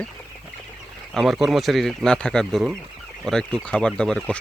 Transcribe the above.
আমার কর্মচারী না থাকার দরুন ওরা একটু খাবার দাবারের কষ্ট।